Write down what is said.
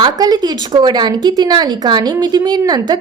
ఆకలి తీర్చుకోవడానికి తినాలి, కానీ మితిమీరినంత.